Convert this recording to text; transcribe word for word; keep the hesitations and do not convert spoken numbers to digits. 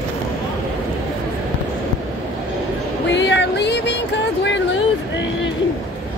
We are leaving 'cause we're losing.